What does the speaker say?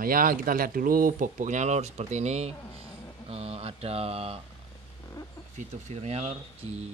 Ya, kita lihat dulu box-boxnya lor, seperti ini. Ada fitur-fiturnya lor di.